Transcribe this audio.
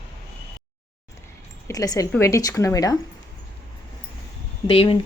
ఇట్లా సెల్ఫ్ పెట్టించుకున్నాం ఇక్కడ దేవుని.